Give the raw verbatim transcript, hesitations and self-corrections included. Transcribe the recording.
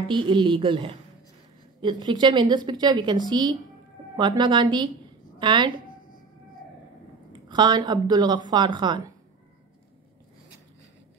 Illegal है। इस picture में, in this picture we can see Mahatma Gandhi and Khan Abdul Ghaffar Khan.